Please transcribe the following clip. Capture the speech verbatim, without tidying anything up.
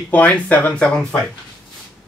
Point seven seven five.